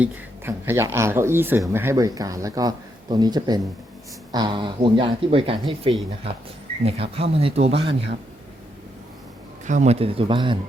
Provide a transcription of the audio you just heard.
ถังขยะเก้าอี้เสริมไว้ให้บริการ แล้วก็ตรงนี้จะเป็น ห่วงยางที่บริการให้ฟรีนะครับนะครับ เข้ามาในตัวบ้านครับ เข้ามาในตัวบ้าน